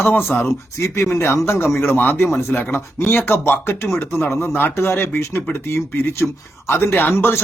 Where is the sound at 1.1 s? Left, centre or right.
Left.